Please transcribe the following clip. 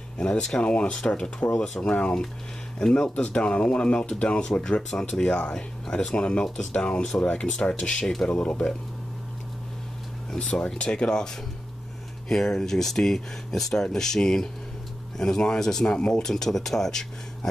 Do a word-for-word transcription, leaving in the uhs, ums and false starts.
And I just kinda wanna start to twirl this around and melt this down. I don't wanna melt it down so it drips onto the eye. I just wanna melt this down so that I can start to shape it a little bit. And so I can take it off here, and as you can see, it's starting to sheen. And as long as it's not molten to the touch, I